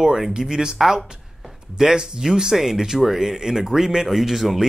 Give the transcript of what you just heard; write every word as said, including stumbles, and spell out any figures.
And give you this out, that's you saying that you are in, in agreement, or you just gonna leave.